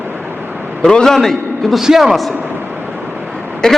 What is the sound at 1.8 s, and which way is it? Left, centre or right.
Speech, centre.